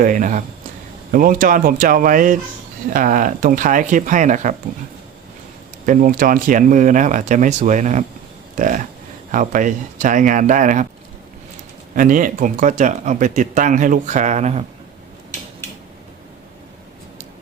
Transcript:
ยนะครับ วงจรผมจะเอาไว้ ตรงท้ายคลิปให้นะครับ เป็นวงจรเขียนมือนะครับ อาจจะไม่สวยนะครับ แต่เอาไปใช้งานได้นะครับ อันนี้ผมก็จะเอาไปติดตั้งให้ลูกค้านะครับ